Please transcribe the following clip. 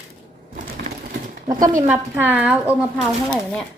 แล้วก็มีมะพร้าวเออมะพร้าวเท่าไหร่วะเนี่ย